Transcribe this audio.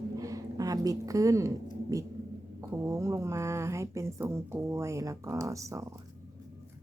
บิดขึ้นบิดโค้งลงมาให้เป็นทรงกลวยแล้วก็สอด